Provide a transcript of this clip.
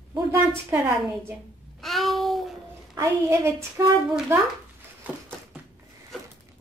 Buradan çıkar anneciğim. Ay evet, çıkar buradan.